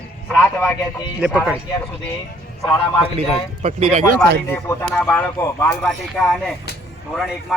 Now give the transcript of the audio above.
7 વાગ્યાથી લે, પકડ. 11:30 સુધી શાળામાં આવી જાય. પકડી રાખજો, પકડી રાખજો જે પણ વાલીને પોતાના બાળકો બાલવાટિકા અને ધોરણ 1માં.